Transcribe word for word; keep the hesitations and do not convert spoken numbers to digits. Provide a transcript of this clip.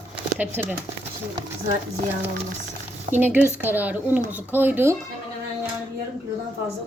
Tabii tabii. Şimdi ziyan olmaz. Yine göz kararı unumuzu koyduk. Hemen hemen yani bir yarım kilodan fazla.